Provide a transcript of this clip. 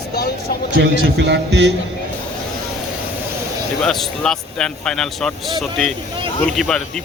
চলছে পেনাল্টি। এবার last and final shot, শটে গোলকিপার।